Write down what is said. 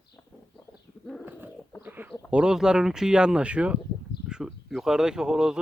Horozların üçü iyi anlaşıyor. Şu yukarıdaki horozu.